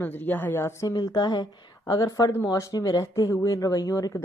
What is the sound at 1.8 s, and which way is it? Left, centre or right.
Speech, left.